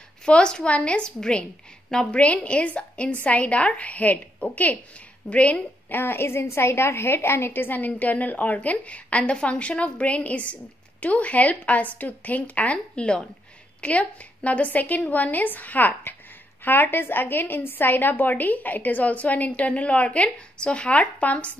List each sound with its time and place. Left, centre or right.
0.2 s a woman's voice: centre
5.9 s a woman's voice: left